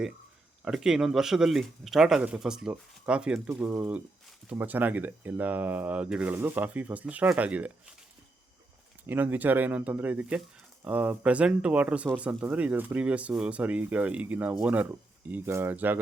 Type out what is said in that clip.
ಅಡಿಕೆ ಇನ್ನೊಂದು ವರ್ಷದಲ್ಲಿ ಸ್ಟಾರ್ಟ್ ಆಗುತ್ತೆ ಫಸಲು. ಕಾಫಿ ಅಂತೂ ತುಂಬ ಚೆನ್ನಾಗಿದೆ, ಎಲ್ಲ ಗಿಡಗಳಲ್ಲೂ ಕಾಫಿ ಫಸಲು ಸ್ಟಾರ್ಟ್ ಆಗಿದೆ. ಇನ್ನೊಂದು ವಿಚಾರ ಏನು ಅಂತಂದರೆ, ಇದಕ್ಕೆ present water source ಅಂತಂದರೆ ಇದರ ಪ್ರೀವಿಯಸ್ಸು, ಸಾರಿ, ಈಗಿನ ಓನರು ಈಗ ಜಾಗ.